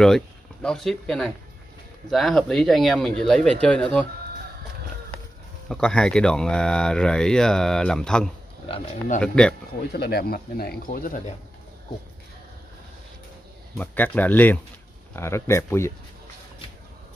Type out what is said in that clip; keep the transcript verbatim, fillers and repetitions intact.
Rưỡi. Bao ship cái này. Giá hợp lý cho anh em mình chỉ lấy về chơi nữa thôi. Nó có hai cái đoạn rễ làm thân rất đẹp, khối rất là đẹp, mặt bên này khối rất là đẹp, cục mặt cắt đã liền, à, rất đẹp quý vị.